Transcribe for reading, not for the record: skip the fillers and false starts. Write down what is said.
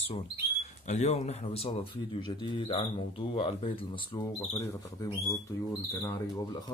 اليوم نحن بصدد فيديو جديد عن موضوع البيض المسلوق وطريقة تقديمه للطيور الكناري، وبالأخص.